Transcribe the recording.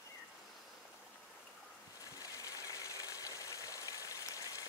(no speech)